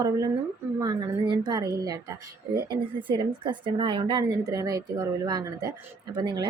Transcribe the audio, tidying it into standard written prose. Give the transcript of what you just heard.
കുറവിലൊന്നും വാങ്ങണമെന്ന് ഞാൻ പറയില്ല കേട്ടോ. ഇത് എന്റെ സ്ഥിരം കസ്റ്റമർ ആയതുകൊണ്ടാണ് ഞാൻ ഇത്രയും റേറ്റ് കുറവിൽ വാങ്ങണത്. അപ്പോൾ നിങ്ങൾ.